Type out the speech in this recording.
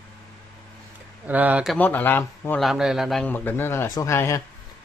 Các mode alarm, mode alarm đây là đang mặc định là số 2 ha.